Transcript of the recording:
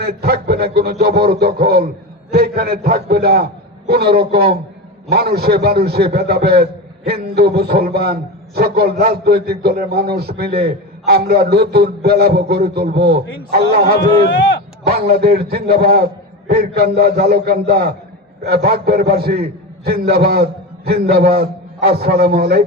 থাকবে না কোনো জবর দখল, যেখানে থাকবে না কোন রকম মানুষে মানুষে ভেদাভেদ, হিন্দু মুসলমান সকল রাজনৈতিক দলের মানুষ মিলে আমরা নতুন বেলাবো গড়ে তুলবো। আল্লাহ হাফেজ। বাংলাদেশ জিন্দাবাদ। বীরকান্দা ঝালকান্দা বাগবেরবাসী জিন্দাবাদ, জিন্দাবাদ। আসসালামু আলাইকুম।